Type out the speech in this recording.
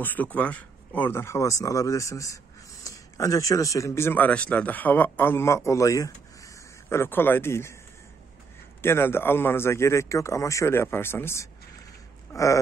Musluk var. Oradan havasını alabilirsiniz. Ancak şöyle söyleyeyim, bizim araçlarda hava alma olayı öyle kolay değil. Genelde almanıza gerek yok ama şöyle yaparsanız.